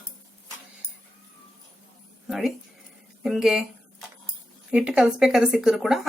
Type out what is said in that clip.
ನೋಡಿ, ನಿಮಗೆ ಹಿಟ್ಟು ಕಲಿಸ್ಬೇಕಾದ್ರೆ ಸಿಕ್ಕಿದ್ರು ಕೂಡ.